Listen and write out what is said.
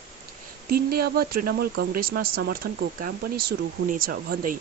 तिनले अब तृणमूल कंग्रेसमा समर्थनको काम पनि सुरु हुनेछ भन्दै।